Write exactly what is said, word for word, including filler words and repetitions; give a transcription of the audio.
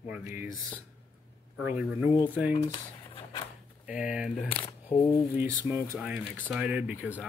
One of these early renewal things. And holy smokes, I am excited because